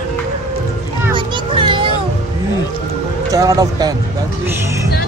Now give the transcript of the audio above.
10 out of 10.